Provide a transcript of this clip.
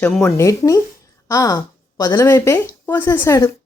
చెంబు నీటిని ఆ పొదల వైపే పోసేశాడు.